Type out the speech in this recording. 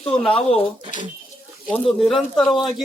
ನಾವು ಒಂದು ನಿರಂತರವಾಗಿ.